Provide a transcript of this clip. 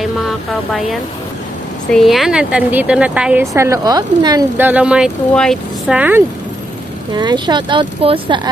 Mga kabayan. So yan, at andito na tayo sa loob ng Dolomite White Sand. Yan, shout out po sa